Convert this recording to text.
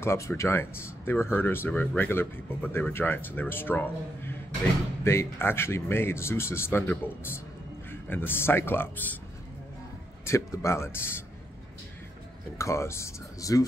Cyclops were giants. They were herders, they were regular people, but they were giants and they were strong. They actually made Zeus's thunderbolts. And the Cyclops tipped the balance and caused Zeus.